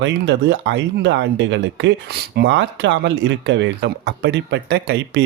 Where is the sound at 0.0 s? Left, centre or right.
Right.